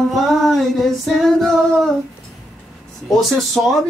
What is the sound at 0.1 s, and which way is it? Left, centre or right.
Female singing, centre.